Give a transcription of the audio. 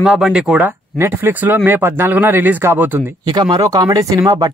బండి కూడా నెట్ఫ్లిక్స్ లో మే 14న రిలీజ్ కాబోతుంది. ఇక మరో కామెడీ సినిమా.